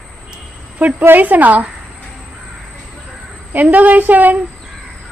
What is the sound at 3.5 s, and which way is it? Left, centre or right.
Speech, right.